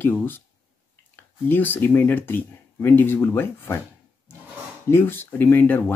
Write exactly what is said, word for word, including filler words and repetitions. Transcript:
Gives leaves remainder three when divisible by five, leaves remainder one.